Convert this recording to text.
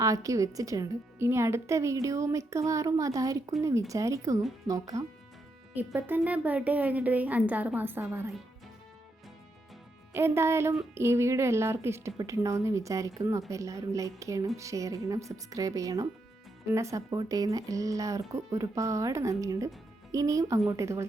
ആക്കി വെച്ചിട്ടുണ്ട്. ഇനി അടുത്ത വീഡിയോ മിക്കവാറും അതായിരിക്കും എന്ന് വിചാരിക്കുന്നു, നോക്കാം. ഇപ്പം തന്നെ ബർത്ത്ഡേ കഴിഞ്ഞിട്ട് 5-6 മാസം ആവാറായി. എന്തായാലും ഈ വീഡിയോ എല്ലാവർക്കും ഇഷ്ടപ്പെട്ടിട്ടുണ്ടാവുമെന്ന് വിചാരിക്കുന്നു. അപ്പോൾ എല്ലാവരും ലൈക്ക് ചെയ്യണം, ഷെയർ ചെയ്യണം, സബ്സ്ക്രൈബ് ചെയ്യണം. എന്നെ സപ്പോർട്ട് ചെയ്യുന്ന എല്ലാവർക്കും ഒരുപാട് നന്ദിയുണ്ട്. ഇനിയും അങ്ങോട്ട് ഇതുപോലെ.